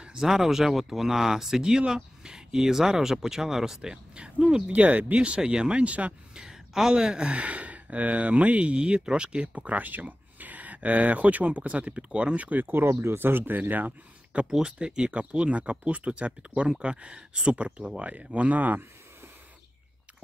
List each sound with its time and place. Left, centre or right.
0.0 s speech: centre
6.4 s a woman's voice: centre
7.3 s speech: right
12.8 s speech: right
14.5 s speech: centre; by 18.8 s right